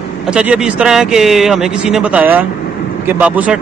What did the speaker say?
अच्छा जी, अभी इस तरह है कि हमें किसी ने बताया कि बाबूसर।